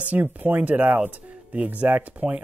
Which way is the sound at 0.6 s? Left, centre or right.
Right.